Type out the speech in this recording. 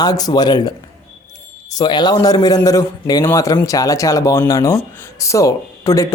Nags world. So ఎలా ఉన్నారు మీరందరూ? నేను మాత్రం చాలా చాలా బాగున్నాను. So today